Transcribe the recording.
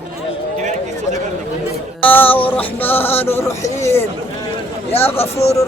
Rahman রহিম, ইয়া Gafur.